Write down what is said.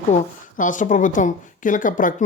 రాష్ట్ర ప్రభుత్వం కీలక ప్రకటన.